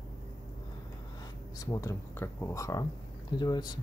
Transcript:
Смотрим, как ПВХ надевается.